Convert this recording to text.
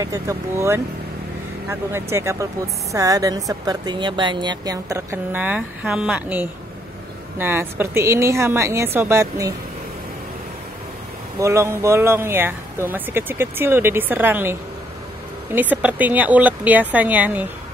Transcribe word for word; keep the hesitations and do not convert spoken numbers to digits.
Ke kebun, aku ngecek apel Pusa dan sepertinya banyak yang terkena hama nih. Nah, seperti ini hamanya sobat nih. Bolong-bolong ya. Tuh masih kecil-kecil udah diserang nih. Ini sepertinya ulet biasanya nih.